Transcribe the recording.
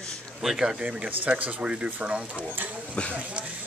Breakout game against Texas. What do you do for an encore?